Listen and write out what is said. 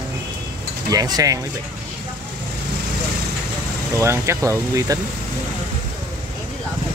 Dạng sang quý vị. Đồ ăn chất lượng uy tín.